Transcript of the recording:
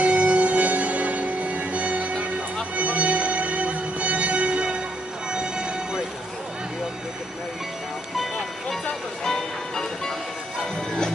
No. Corey. No. We'll get married now. And I'm gonna.